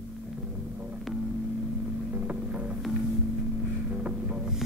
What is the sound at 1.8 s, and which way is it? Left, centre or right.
Boat, centre.